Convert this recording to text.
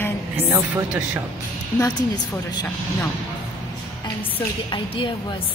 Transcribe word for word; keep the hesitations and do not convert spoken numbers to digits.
And no Photoshop. Nothing is Photoshop, no. And so the idea was.